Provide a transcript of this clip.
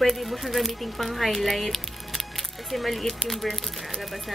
Pwede mo siyang gamitin pang highlight. Kasi maliit yung bristles na lalabas.